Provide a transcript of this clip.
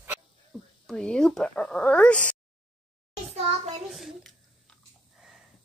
Bloopers. Stop, let me see.